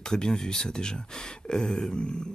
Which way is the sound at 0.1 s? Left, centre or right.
Centre.